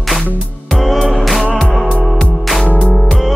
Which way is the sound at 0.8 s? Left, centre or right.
Centre.